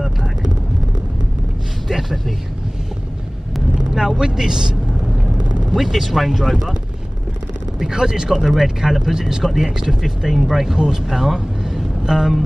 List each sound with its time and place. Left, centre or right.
1.9 s speech: centre
3.7 s speech: centre
5.8 s speech: centre
7.9 s speech: right
8.3 s speech: centre
10.3 s speech: centre
12.0 s speech: right